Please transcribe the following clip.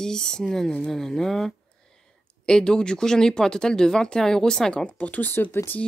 Nanana. Et donc, du coup, j'en ai eu pour un total de 21,50 € pour tout ce petit